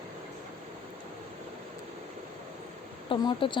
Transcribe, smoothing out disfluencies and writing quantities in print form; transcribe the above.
Tomato.